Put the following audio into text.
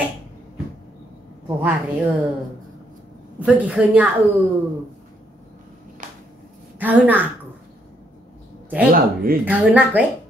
Tohare, ufaigi khönia tahönagö. Lau. Tahönagö.